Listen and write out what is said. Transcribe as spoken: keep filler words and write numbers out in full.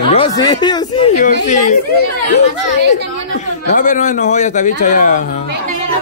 Yo sí, yo sí, yo sí. No, pero no enojó ya esta bicha ya. Ajá.